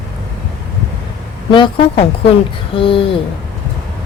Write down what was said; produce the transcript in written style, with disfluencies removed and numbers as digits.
เนื้อคู่ของคุณคือ